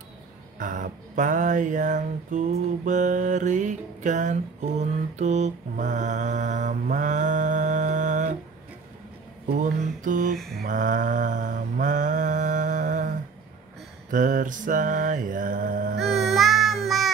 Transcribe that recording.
Apa yang ku berikan untuk mama, untuk mama tersayang. Mama.